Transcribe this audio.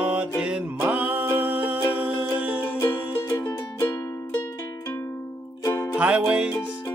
In mind. Highways.